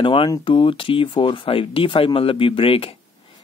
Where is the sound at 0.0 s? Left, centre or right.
Centre.